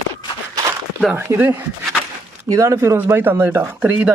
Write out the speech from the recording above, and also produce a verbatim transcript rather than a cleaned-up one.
ഇതാ ഇത് ഇതാണ് ഫിറോസ് ഭായ് തന്നത് കേട്ടോ. ത്രീ ഇതാ.